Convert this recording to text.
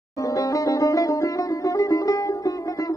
(no speech)